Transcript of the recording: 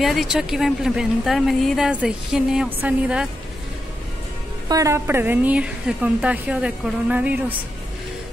Había dicho que iba a implementar medidas de higiene o sanidad para prevenir el contagio de coronavirus.